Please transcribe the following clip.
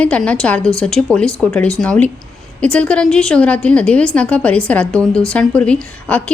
त्यांना 4 दिवसाची पोलीस कोठडी सुनावली. इचलकरंजी शहरातील नदीवेस नाका परिसरात 2 दिवसांपूर्वी.